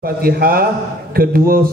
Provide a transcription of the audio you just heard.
Fatihah, kedua.